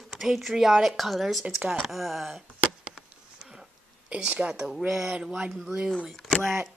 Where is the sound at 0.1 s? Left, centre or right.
Centre.